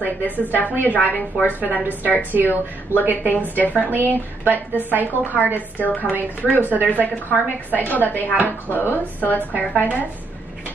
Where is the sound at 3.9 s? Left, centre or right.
Right.